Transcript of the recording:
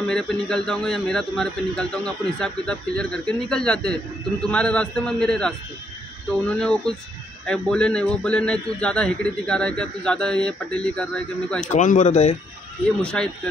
मेरे पे निकलता हूँ या मेरा तुम्हारे पे निकलता हूँ, अपन हिसाब किताब क्लियर करके निकल जाते हैं, तुम तुम्हारे रास्ते में मेरे रास्ते। तो उन्होंने वो कुछ बोले नहीं, वो बोले नहीं तू ज़्यादा हिकड़ी दिखा रहा है क्या, तू ज़्यादा ये पटेली कर रहा है क्या, मेरे को ऐसा। कौन बोल रहा था ये? ये मुशाहिद।